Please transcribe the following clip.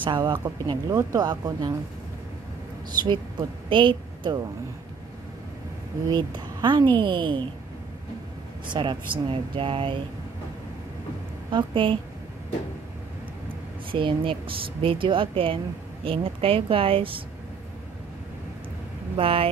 Asawa ko, pinagluto ako ng sweet potato with honey. Sarap nga jay. Okay. See you next video again. Ingat kayo, guys. Bye.